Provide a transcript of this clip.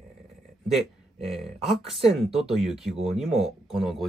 で、アクセントという記号にもこの